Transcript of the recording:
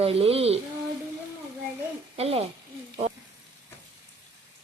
മുകളിൽ. റോഡിന് മുകളിൽ. അല്ലേ?